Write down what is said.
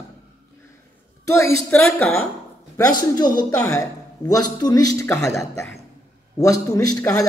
तो इस तरह का प्रश्न जो होता है वस्तुनिष्ठ कहा जाता है, वस्तुनिष्ठ कहा।